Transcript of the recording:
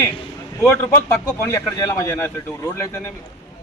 కోటి రూపాయలు తక్కువ పనులు ఎక్కడ చేయాలమ్మా జయనాథ్ రెడ్డి? రోడ్లు అయితేనేమి.